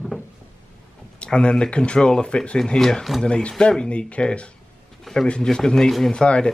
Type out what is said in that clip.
And then the controller fits in here underneath. Very neat case. Everything just goes neatly inside it.